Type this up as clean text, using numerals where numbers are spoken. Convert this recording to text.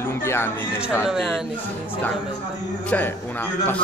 Lunghi anni ne 19 anni, sì, di insegnamento. C'è una passione.